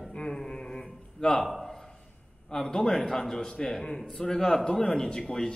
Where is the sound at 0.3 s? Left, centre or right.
Centre.